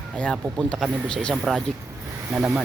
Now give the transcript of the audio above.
Kaya pupunta kami doon sa isang project na naman.